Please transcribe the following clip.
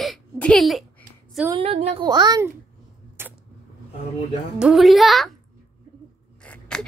Dili. Sunog na kuan. Para mo daha. Bula.